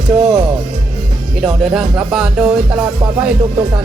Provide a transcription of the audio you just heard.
โชค พี่น้องเดินทางกลับบ้านโดยตลอดปลอดภัยทุกๆท่าน